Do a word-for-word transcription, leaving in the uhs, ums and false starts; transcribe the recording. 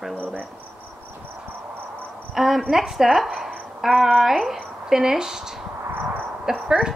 For a little bit. Um, next up, I finished the first